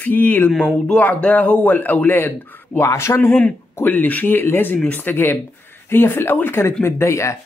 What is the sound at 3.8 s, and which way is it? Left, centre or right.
Speech, left.